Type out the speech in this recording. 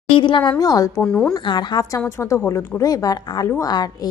দিয়ে দিলাম আমি অল্প নুন আর হাফ চামচ মতো হলুদ গুঁড়ো। এবার আলু আর এই